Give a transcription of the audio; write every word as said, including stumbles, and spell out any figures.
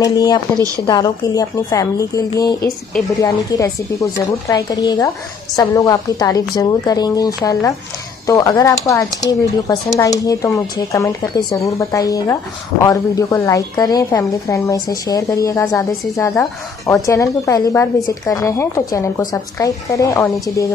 लिए, अपने रिश्तेदारों के लिए, अपनी फैमिली के लिए इस बिरयानी की रेसिपी को ज़रूर ट्राई करिएगा। सब लोग आपकी तारीफ़ ज़रूर करेंगे इंशाअल्लाह। तो अगर आपको आज की वीडियो पसंद आई है तो मुझे कमेंट करके ज़रूर बताइएगा और वीडियो को लाइक करें, फैमिली फ्रेंड में इसे शेयर करिएगा ज़्यादा से ज़्यादा। और चैनल पर पहली बार विजिट कर रहे हैं तो चैनल को सब्सक्राइब करें और नीचे दिए गए।